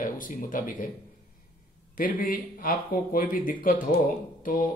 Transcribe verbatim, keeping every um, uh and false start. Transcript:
है उसी मुताबिक है। फिर भी आपको कोई भी दिक्कत हो तो।